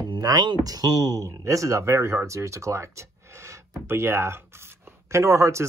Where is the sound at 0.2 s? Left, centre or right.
Right.